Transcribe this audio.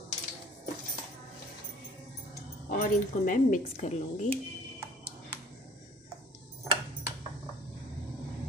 और इनको मैं मिक्स कर लूँगी।